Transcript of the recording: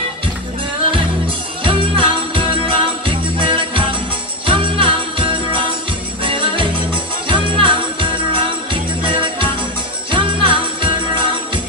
Pick a bale of hay. Come down, turn around, pick a bale of cotton. Come down, turn around, pick a bale of hay. Come down, turn around, pick a bale of cotton. Come down, turn around.